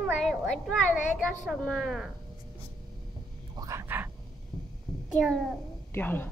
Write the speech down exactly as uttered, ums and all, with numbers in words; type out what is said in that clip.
我我做了一个什么？我看看。掉了。掉了。